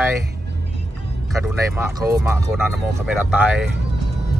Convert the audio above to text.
Ka dundai mak ku, mak ku enda nemu kami datai.